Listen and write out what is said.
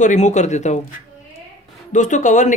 Remove कर देता हूँ। दोस्तों कवर।